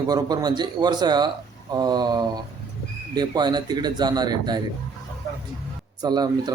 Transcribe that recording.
बरोबर म्हणजे वर्षा डेपो आहे ना, तिकडेच जाणार आहे डायरेक्ट. चला मित्र.